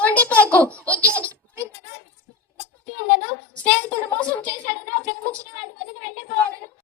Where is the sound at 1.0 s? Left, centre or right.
Right.